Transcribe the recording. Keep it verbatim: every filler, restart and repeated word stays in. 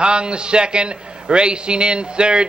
Hung second, racing in third.